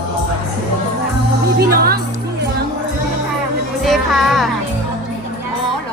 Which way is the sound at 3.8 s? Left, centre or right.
Centre.